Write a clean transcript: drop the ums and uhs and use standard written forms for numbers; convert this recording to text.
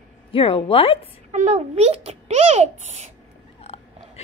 You're a what? I'm a weak bitch.